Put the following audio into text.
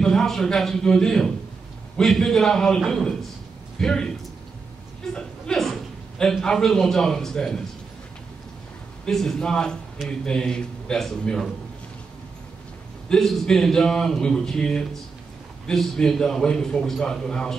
And HouseShare got you to a deal. We figured out how to do this, period. Listen, and I really want y'all to understand this. This is not anything that's a miracle. This was being done when we were kids. This was being done way before we started doing house.